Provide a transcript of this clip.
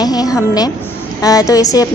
हैं हमने। तो इसे।